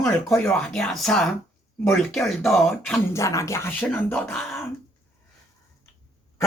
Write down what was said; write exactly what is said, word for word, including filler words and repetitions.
고요하게 하사 물결도 잔잔하게 하시는도다.